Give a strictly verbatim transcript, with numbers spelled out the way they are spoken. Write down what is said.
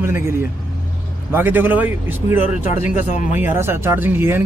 समझने के लिए। बाकी देख लो भाई स्पीड और चार्जिंग का सब वहीं आ रहा है, चार्जिंग ये है।